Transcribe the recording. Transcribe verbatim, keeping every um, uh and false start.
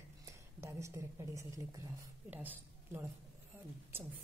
D A G is directed acyclic graph. It has a lot of uh, some.